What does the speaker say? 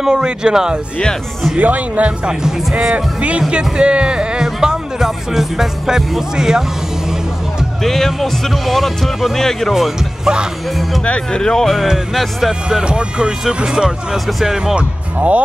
Originals. Yes. Vi har inhemska. Vilket band är du absolut mest pepp på att se? Det måste nog vara Turbonegro. Näst efter Hardcore Superstar som jag ska se imorgon. Ja.